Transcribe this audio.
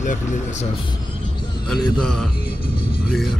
لكن للأسف الإضاءة غير.